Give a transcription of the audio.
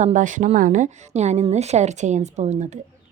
സംഭാഷണമാണ് ഞാനിന്ന് ഷെയർ ചെയ്യാൻ പോകുന്നത്.